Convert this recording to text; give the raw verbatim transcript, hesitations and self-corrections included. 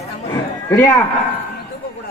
சரியா?